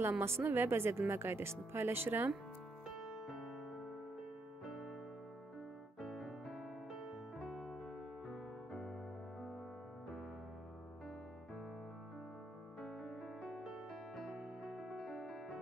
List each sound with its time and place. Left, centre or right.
0.2 s speech: right
3.0 s music: centre
5.9 s music: centre
13.4 s music: centre
15.0 s music: centre